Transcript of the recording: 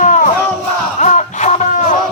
লাকসামে।